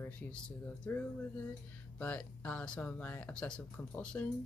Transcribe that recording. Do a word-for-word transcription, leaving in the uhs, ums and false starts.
Refused to go through with it, but uh, some of my obsessive compulsion.